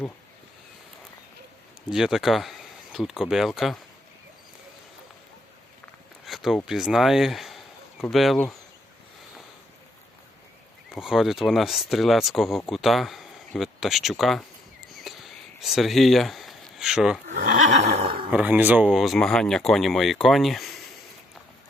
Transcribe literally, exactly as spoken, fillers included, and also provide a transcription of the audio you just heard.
Є така тут кобилка. Хто впізнає кобилу, походить вона з стрілецького кута від Тащука Сергія, що організовував змагання "Коні мої коні".